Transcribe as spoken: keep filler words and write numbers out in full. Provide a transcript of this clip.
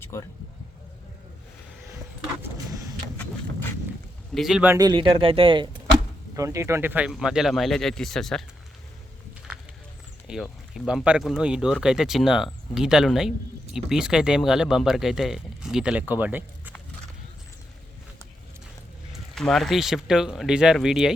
కోరు. డీజిల్ బండి, లీటర్కి అయితే twenty twenty five మధ్యలో మైలేజ్ అయితే ఇస్తుంది సార్. అయ్యో, ఈ బంపర్కు ఈ డోర్కి అయితే చిన్న గీతలు ఉన్నాయి. ఈ పీస్కి అయితే ఏం కాలే, బంపర్కి అయితే గీతలు ఎక్కువ పడ్డాయి. Maruti Swift Dzire VDI.